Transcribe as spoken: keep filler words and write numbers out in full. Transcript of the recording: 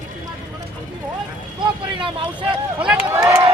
હોય તો પરિણામ આવશે ભલે.